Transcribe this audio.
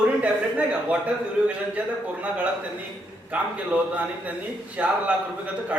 Chlorine tablet नाही का, water प्युरिफिकेशनच्या त्या कोरोना काळात त्यांनी काम केलं होतं आणि त्यांनी 4 लाख रुपये का.